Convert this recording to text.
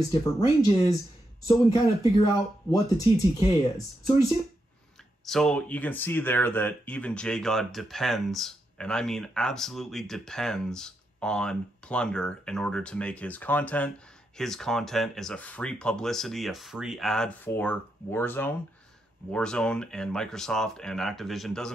Different ranges so we can kind of figure out what the TTK is. So you see. So you can see there that even JGOD depends, and I mean absolutely depends, on Plunder in order to make his content. His content is a free publicity, a free ad for Warzone. Warzone and Microsoft and Activision, doesn't